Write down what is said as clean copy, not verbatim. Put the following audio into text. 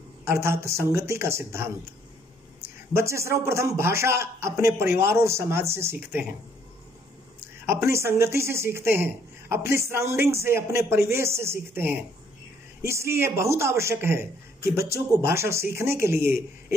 अर्थात संगति का सिद्धांत। बच्चे सर्वप्रथम भाषा अपने परिवार और समाज से सीखते हैं, अपनी संगति से सीखते हैं, अपनी सराउंडिंग से, अपने परिवेश से सीखते हैं। इसलिए यह बहुत आवश्यक है कि बच्चों को भाषा सीखने के लिए।